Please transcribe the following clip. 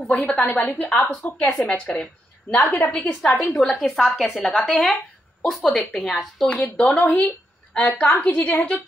वही बताने वाली हूँ कि आप उसको कैसे मैच करें। नाल की डफली की स्टार्टिंग ढोलक के साथ कैसे लगाते हैं उसको देखते हैं आज। तो ये दोनों ही काम की चीजें हैं जो।